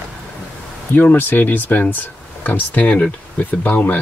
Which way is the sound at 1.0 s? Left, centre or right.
Left.